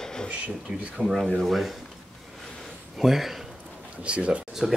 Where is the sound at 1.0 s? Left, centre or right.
Centre.